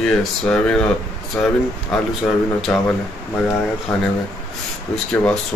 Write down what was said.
ये सोयाबीन, आलू सोयाबीन और चावल है, मज़ा आएगा खाने में। तो इसके बाद।